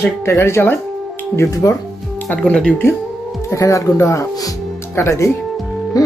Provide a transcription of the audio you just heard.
একটা গাড়ি চালাই ডিউটির পর 8 ঘন্টা ডিউটি, এখানে 8 ঘন্টা কাটাই দিই।